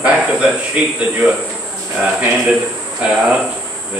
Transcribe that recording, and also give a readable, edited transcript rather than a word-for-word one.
Back of that sheet that you are handed out,